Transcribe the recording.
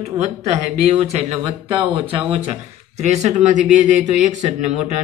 વત્તા હે, બે ઓછા, એટલે વત્તા ઓછા ઓછા. 63માંથી 2 જાય તો 61 ને મોટા.